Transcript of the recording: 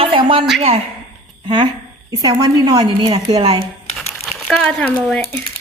แซลมอนนี่ไง ฮะอีแซลมอนที่นอนอยู่นี่นะคืออะไร ก็ทำเอาไว้